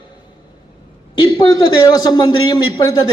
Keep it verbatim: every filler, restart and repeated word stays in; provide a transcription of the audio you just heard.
ഇപ്പോഴത്തെ ദേവസ്വം മന്ത്രിയും ഇപ്പോഴത്തെ.